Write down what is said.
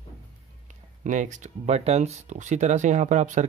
Next buttons, तो उसी तरह से यहाँ पर आप सर्कल।